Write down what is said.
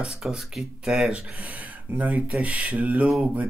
Trzaskowski też. No i te śluby.